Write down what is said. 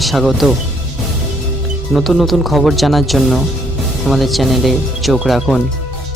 স্বাগত। নতুন নতুন খবর জানার জন্য আমাদের চ্যানেলে চোখ রাখুন।